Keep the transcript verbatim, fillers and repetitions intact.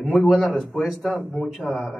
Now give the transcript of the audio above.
Muy buena respuesta, mucha.